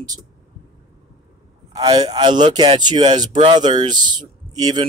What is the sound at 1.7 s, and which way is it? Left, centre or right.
A man's voice, centre.